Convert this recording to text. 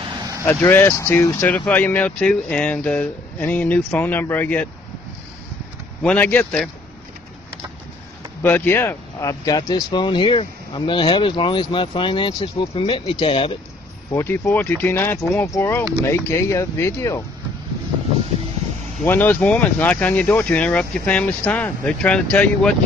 Address to certify your mail to, and any new phone number I get when I get there. But yeah, I've got this phone here. I'm going to have it as long as my finances will permit me to have it. 424-229-4140. Make a video. One of those Mormons knock on your door to interrupt your family's time. They're trying to tell you what